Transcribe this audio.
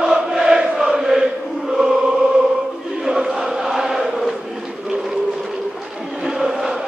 Preso nel culo, io saltaio.